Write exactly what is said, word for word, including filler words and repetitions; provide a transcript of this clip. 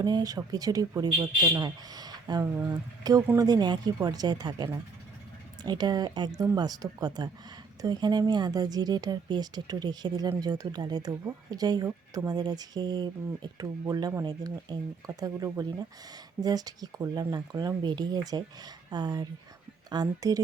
সব কিছুরই পরিবর্তন হয়, কেউ কোনো দিন একই পর্যায়ে থাকে না, এটা একদম বাস্তব কথা। তো এখানে আমি আদা জিরেটার পেস্ট একটু রেখে দিলাম, যেহেতু ডালে দেবো। যাই হোক, তোমাদের আজকে একটু বললাম, অনেকদিন কথাগুলো বলি না, জাস্ট কী করলাম না করলাম বেরিয়ে যায়। আর আন্তরিক।